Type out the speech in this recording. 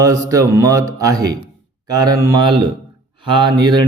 स्पष्ट मत आहे. कारण माल हा निर्णय.